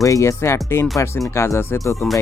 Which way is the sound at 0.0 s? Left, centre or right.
Left.